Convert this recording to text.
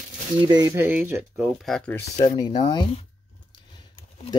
eBay page at GoPackers79.